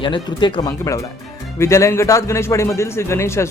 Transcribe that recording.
याने तृतीय क्रमांक मिळवला. विद्यालयीन गटात गणेशवाडीमधील श्री गणेश.